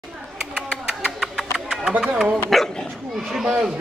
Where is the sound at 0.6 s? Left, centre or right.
Centre.